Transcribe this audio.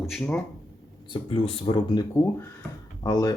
Зручно, це плюс виробнику, але.